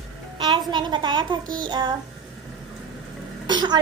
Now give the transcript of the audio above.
As मैंने बताया था कि।